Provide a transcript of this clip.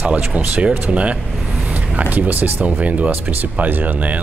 Sala de concerto, né? Aqui vocês estão vendo as principais janelas.